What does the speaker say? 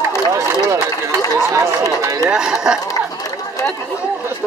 Ja.